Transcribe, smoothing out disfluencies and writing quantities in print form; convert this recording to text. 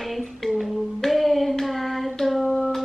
Governador.